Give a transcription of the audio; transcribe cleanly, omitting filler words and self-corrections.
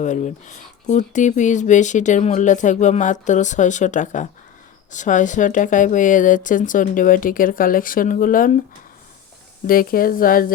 পারবেন। প্রতি পিস বেডশিটের মূল্য থাকবে মাত্র 600 টাকা। 600 টাকায় পেয়ে যাচ্ছেন চণ্ডীবাটিকের কালেকশনগুলো। দেখে যার।